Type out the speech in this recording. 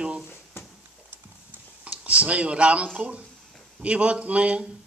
Свою рамку. И вот мы.